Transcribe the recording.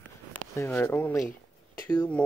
There are only two more.